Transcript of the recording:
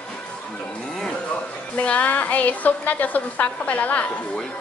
เนื้อไอ้ซุปน่าจะซึมซับเข้าไปแล้วล่ะ โอ้โห